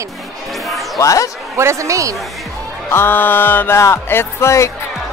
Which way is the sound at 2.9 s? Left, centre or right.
Left.